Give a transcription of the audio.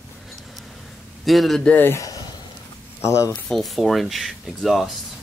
At the end of the day, I'll have a full 4-inch exhaust.